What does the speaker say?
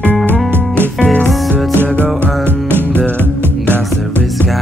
If this were to go under, that's the risk.